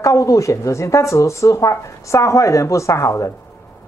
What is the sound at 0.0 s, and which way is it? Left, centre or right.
Speech, left.